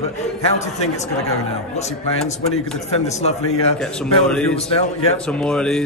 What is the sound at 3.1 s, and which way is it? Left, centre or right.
Speech, left.